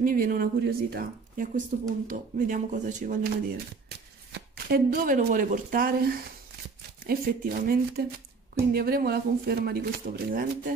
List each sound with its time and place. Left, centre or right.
0.0 s speech: right